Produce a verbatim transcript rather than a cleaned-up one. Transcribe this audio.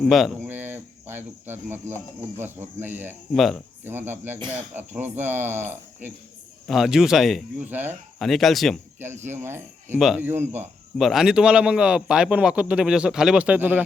बरं. टोंगळे पाय दुखतात, मतलब उठबस होत नाही आहे. बरं. तेव्हा आपल्याकडे अथरोचा एक हां, ज्यूस आहे. ज्यूस आहे. आणि कॅल्शियम. कॅल्शियम आहे, हे बरं. तुम्ही घेऊन पहा. बरं, आणि तुम्हाला मग अ, पाय पण वाकत नव्हते, म्हणजे असं खाली बसता येत नव्हतं का?